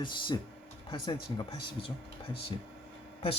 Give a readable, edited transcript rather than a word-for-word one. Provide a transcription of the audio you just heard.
8cm니까 80이죠. 80.